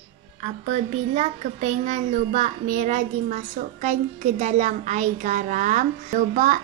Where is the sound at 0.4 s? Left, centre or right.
Right.